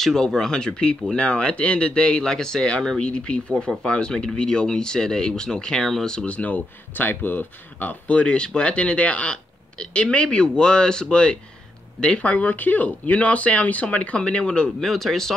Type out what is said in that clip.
Shoot over 100 people. Now, at the end of the day, like I said, I remember EDP445 was making a video when he said that it was no cameras, it was no type of footage. But at the end of the day, it maybe it was, but they probably were killed. You know what I'm saying? I mean, somebody coming in with a military assault.